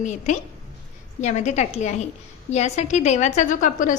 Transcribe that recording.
मी इथे यामध्ये टाकली आहे. यासाठी देवाचा जो कापूर